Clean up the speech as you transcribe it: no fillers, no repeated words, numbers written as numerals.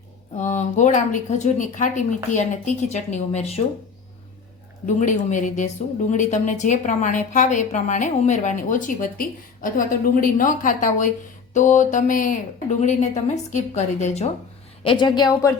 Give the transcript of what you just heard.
ગોળ આંબલી ખજૂરની ખાટી મીઠી અને તીખી ચટણી ઉમેરશું. ડુંગળી ઉમેરી દેશું. ડુંગળી તમને જે પ્રમાણે ફાવે એ પ્રમાણે ઉમેરવાની, ઓછી વધતી, અથવા તો ડુંગળી ન ખાતા હોય તો તમે ડુંગળીને સ્કીપ કરી દેજો. એ જગ્યા ઉપર.